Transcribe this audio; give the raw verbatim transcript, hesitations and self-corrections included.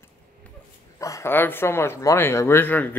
I have so much money. I wish I could.